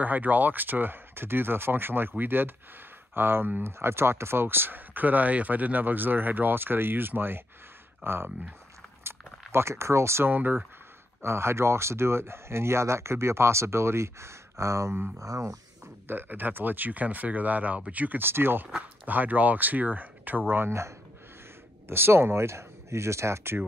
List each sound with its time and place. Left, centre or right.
0.0 s speech: right
3.6 s speech: right
9.5 s speech: right
10.2 s speech: right
11.2 s speech: right
16.1 s speech: right
18.2 s speech: right
18.8 s speech: right
21.8 s speech: right